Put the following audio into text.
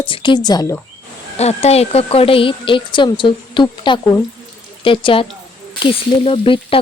किस झालो. आता एका कढईत 1 चमचो तूप टाकून त्याच्यात किसलेलो बीट.